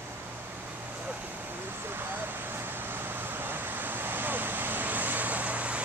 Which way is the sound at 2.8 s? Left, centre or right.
Right.